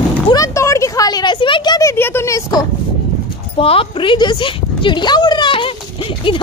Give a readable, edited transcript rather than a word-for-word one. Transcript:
पूरा तोड़ के खा ले रहा है। सिवाय क्या दे दिया तूने इसको? बाप रे, जैसे चिड़िया उड़ रहा है।